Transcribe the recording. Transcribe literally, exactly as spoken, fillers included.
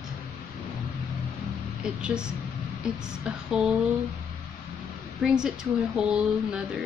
It just, it's a whole, brings it to a whole nother.